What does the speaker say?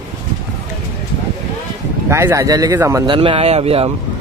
Guys, Haji Ali के समंदर में आए अभी हम।